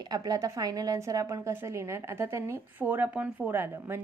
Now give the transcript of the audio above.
आपला आता final answer आपण कसं लिहिणार? आता त्यांनी 4 अपॉन 4 आलं म्हणजे.